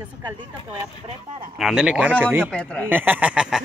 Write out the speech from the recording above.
Caldito que voy a preparar. Ándele, claro que sí. Doña Petra.